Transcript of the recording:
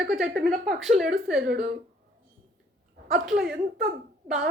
ఒక చెట్టు మీద పక్షులు ఏడుస్తాయి చూడు, అట్లా ఎంత.